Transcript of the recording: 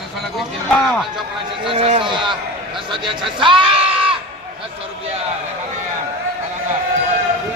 600, 600, 600, 600 રૂપિયા.